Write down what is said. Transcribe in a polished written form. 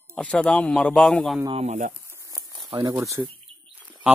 പക്ഷെ അതാ മറുഭാഗം കാണുന്ന ആ മല, അതിനെക്കുറിച്ച്. ആ.